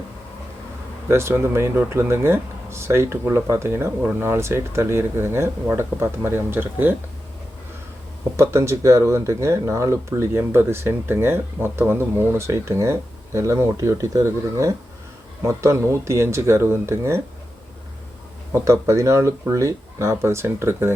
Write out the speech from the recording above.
Just வந்து main ரோட்லேருந்துங்க சைட்டுக்குள்ளே பார்த்தீங்கன்னா ஒரு 4 சைட்டு தள்ளி இருக்குதுங்க. வடக்கு பார்த்த மாதிரி அமைஞ்சிருக்கு. 35க்கு 60ங்க, 4.80 சென்ட்டுங்க. மொத்தம் வந்து 3 சைட்டுங்க. எல்லாமே ஒட்டி ஒட்டி தான் இருக்குதுங்க. மொத்தம் 105க்கு 60ங்க. மொத்தம் 14.40 சென்ட் இருக்குதுங்க.